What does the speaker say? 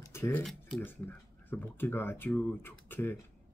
이렇게 생겼습니다. 그래서 먹기가 아주 좋게.